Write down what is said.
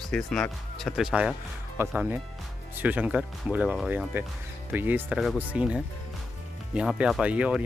शेषनाग छत्र छाया और सामने शिवशंकर भोले बाबा यहाँ पे। तो ये इस तरह का कुछ सीन है। यहाँ पे आप आइए और।